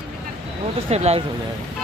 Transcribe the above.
वो तो स्टेबलाइज हो जाएगा।